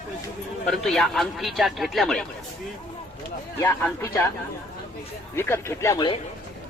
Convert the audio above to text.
परंतु या अंगठीच्या विकत घेतल्यामुळे.